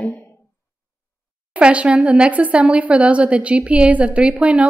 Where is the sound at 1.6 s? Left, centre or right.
Centre.